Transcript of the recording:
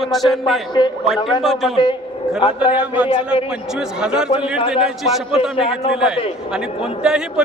पक्षांनी पाठिंबा देऊन खरं तर या माणसाला 25,000चं लीड देण्याची शपथ आम्ही घेतलेली आहे आणि कोणत्याही.